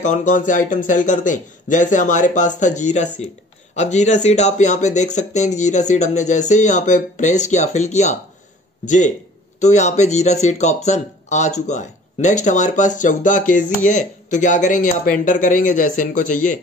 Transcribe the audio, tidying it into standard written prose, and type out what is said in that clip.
कौन कौन से आइटम सेल करते हैं। जैसे हमारे पास था जीरा सीड। अब जीरा सीड आप यहाँ पे देख सकते हैं कि जीरा सीड हमने जैसे ही यहाँ पे प्रेस किया, फिल किया जे, तो यहाँ पे जीरा सीड का ऑप्शन आ चुका है। नेक्स्ट हमारे पास 14 kg है, तो क्या करेंगे, यहाँ पे एंटर करेंगे जैसे इनको चाहिए।